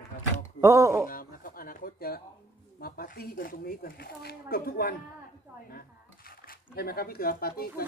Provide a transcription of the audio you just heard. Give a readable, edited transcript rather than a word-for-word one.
โอ้โอ้ งามนะครับอนาคตจะ มาปาร์ตี้กันตรงนี้กันเกือบทุกวัน นะ ใช่ไหมครับพี่เสือปาร์ตี้กัน